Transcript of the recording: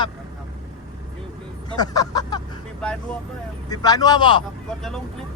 ครับ คือต้องมีปลายนวมด้วยครับ ติดปลายนวมบ่ ครับก่อนจะลงคลิป